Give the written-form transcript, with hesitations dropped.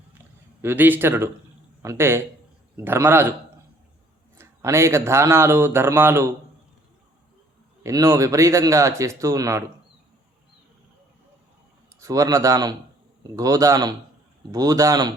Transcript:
యుధిష్ఠిరుడు అంటే ధర్మరాజు అనేక దానాలు ధర్మాలు ఎన్నో విపరీతంగా చేస్తూ ఉన్నాడు. సువర్ణదానం, గోదానం, భూదానం.